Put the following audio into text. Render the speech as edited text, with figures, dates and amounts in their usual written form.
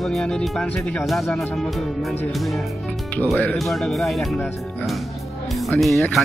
यहाँनिर 500 देखि 1000 जनासम्मको मान्छेहरूको यहाँ फ्लो भइरहेछ। पर्यटकहरू आइराख्नु भएको छ। अनि यहाँ।